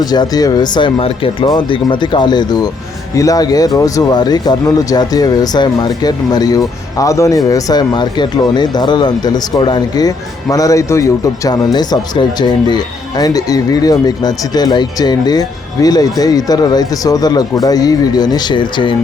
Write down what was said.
జాతీయ వ్యవసాయ మార్కెట్లో దిగుమతి కాలేదు. ఇలాగే రోజువారీ కర్నూలు జాతీయ వ్యవసాయ మార్కెట్ మరియు ఆదోని వ్యవసాయ మార్కెట్లోని ధరలను తెలుసుకోవడానికి మన రైతు యూట్యూబ్ ఛానల్ని సబ్స్క్రైబ్ చేయండి. అండ్ ఈ వీడియో మీకు నచ్చితే లైక్ చేయండి. వీలైతే ఇతర రైతు సోదరులకు కూడా ఈ వీడియోని షేర్ చేయండి.